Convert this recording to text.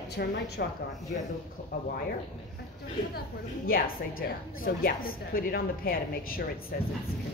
Turn my truck on. Do you have a wire? Don't you have that portable? Yes, I do. So yes, put it on the pad and make sure it says it's connected.